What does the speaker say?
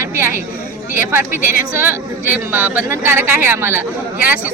FRP आहे, ती FRP देण्याचं जे बंधनकारक आहे आम्हाला या.